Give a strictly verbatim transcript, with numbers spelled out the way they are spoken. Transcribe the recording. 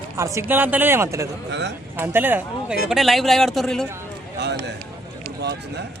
ఆ సిగ్నల్ అంతలేదు, ఏమంతలేదు. కదా. అంతలేదా? ఒకటే లైవ్ లైవ్ ఆడుతుర్రు వీళ్ళు. అవునులే, ఇప్పుడు బాగుందా?